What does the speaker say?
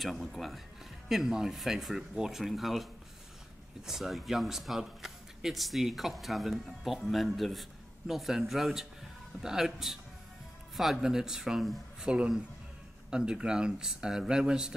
John McGuire in my favourite watering hole. It's Young's Pub. It's the Cock Tavern at bottom end of North End Road, about 5 minutes from Fulham Underground Railway Station.